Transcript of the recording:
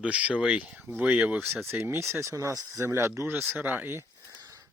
Дощовий виявився цей місяць у нас, земля дуже сира і